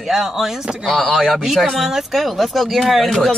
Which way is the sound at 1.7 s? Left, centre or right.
Centre.